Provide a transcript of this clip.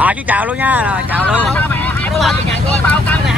Chú chào luôn nha, rồi chào luôn.